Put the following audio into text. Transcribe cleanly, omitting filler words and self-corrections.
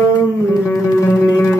من.